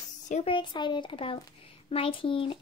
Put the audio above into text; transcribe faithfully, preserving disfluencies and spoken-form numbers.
Super excited about my teen.